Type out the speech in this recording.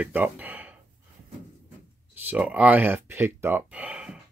Picked up. So I have picked up.